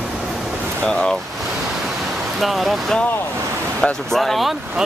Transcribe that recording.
Uh-oh. No, don't go. That's Brian. Is that on?